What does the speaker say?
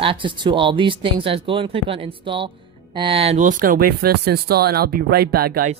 Access to all these things, guys. Go and click on install, and we're just gonna wait for this to install, and I'll be right back, guys.